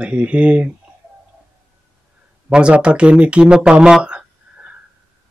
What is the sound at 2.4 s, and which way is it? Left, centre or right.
Speech, centre.